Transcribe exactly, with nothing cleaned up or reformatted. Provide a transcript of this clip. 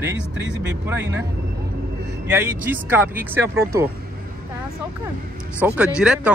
três, três e meio por aí, né? E aí, de escape, o que que você aprontou? Tá só o cano. Só o cano, diretão.